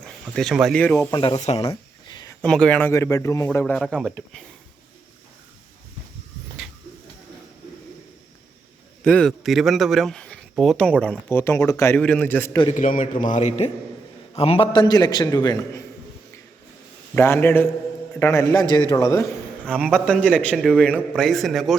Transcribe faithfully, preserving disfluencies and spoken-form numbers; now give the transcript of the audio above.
അത്യാവശ്യം വലിയൊരു ഓപ്പൺ ടെറസാണ്. നമുക്ക് വേണമെങ്കിൽ ഒരു ബെഡ്റൂമും കൂടെ ഇവിടെ ഇറക്കാൻ പറ്റും. ഇത് തിരുവനന്തപുരം പോത്തങ്കോടാണ്. പോത്തൻകോട് കരൂരിൽ നിന്ന് ജസ്റ്റ് ഒരു കിലോമീറ്റർ മാറിയിട്ട് അമ്പത്തഞ്ച് ലക്ഷം രൂപയാണ്. ബ്രാൻഡഡ് ആയിട്ടാണ് എല്ലാം ചെയ്തിട്ടുള്ളത്. അമ്പത്തഞ്ച് ലക്ഷം രൂപയാണ് പ്രൈസ്. നെഗോഷ്യബിൾ.